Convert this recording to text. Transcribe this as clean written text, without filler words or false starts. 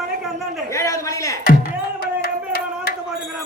மலைக்கு அந்தாண்ட. ஏழாவது மலையில. ஏழு மலை எம்பெருமான் நாமத்தை போட்டுக்கிறான்.